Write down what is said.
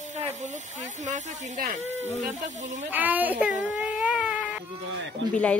Bulu Christmas kindan. Bilai.